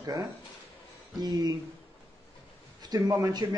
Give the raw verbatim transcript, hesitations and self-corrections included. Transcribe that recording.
I w tym momencie.